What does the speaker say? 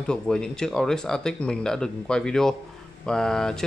Thuộc với những chiếc Oryx Arctic mình đã từng quay video. Và chiếc